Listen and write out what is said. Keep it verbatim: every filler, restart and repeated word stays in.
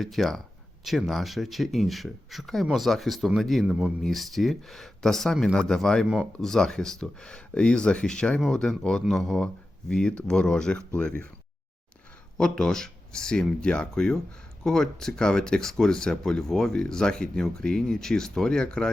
Життя, чи наше, чи інше. Шукаємо захисту в надійному місці та самі надаваймо захисту і захищаємо один одного від ворожих впливів. Отож, всім дякую. Кого цікавить екскурсія по Львові, Західній Україні чи історія краю,